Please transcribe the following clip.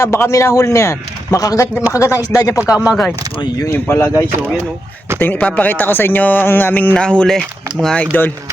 Baka may nahuli na yan. Makagat ang isda niya pagka umagay. Ay, yun pala guys. So, yan oh. Ipapakita ko sa inyo ang aming nahuli, mga idol.